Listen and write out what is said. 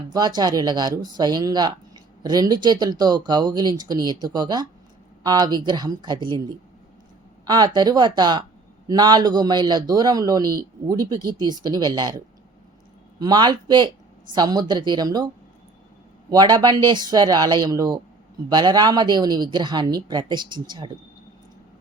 మధ్వాచార్యుల గారు స్వయంగా రెండు చేతులతో కౌగిలించుకుని ఎత్తుకోగా ఆ విగ్రహం కదిలింది. ఆ తరువాత 4 మైళ్ళ దూరంలోని ఉడిపికి తీసుకుని వెళ్ళారు. మాల్పే సముద్ర తీరంలో వడబండేశ్వర్ ఆలయంలో బలరామదేవుని విగ్రహాన్ని ప్రతిష్ఠించాడు.